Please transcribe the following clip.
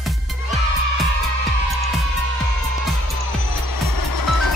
(no speech)